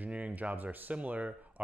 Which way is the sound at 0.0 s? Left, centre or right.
Right.